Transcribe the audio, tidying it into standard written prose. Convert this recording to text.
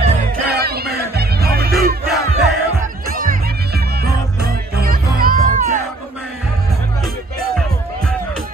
Don't cap a man. I'ma do goddamn. Don't cap a man.